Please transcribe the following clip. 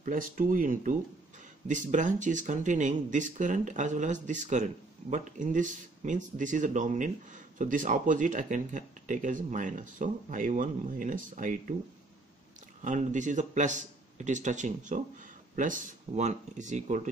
Plus 2 into this branch is containing this current as well as this current, but in this means this is a dominant, so this opposite I can take as a minus. So I1 minus I2, and this is a plus, it is touching, so plus 1 is equal to.